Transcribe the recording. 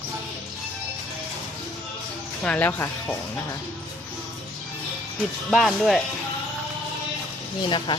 มาแล้วค่ะของนะคะ ปิดบ้านด้วย นี่นะคะ